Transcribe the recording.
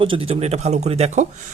যদি তোমরা এটা ভালো করে দেখো।